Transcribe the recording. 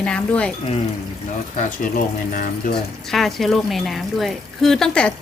น้ำด้วย แล้วฆ่าเชื้อโรคในน้ำด้วย ฆ่าเชื้อโรคในน้ำด้วย คือตั้งแต่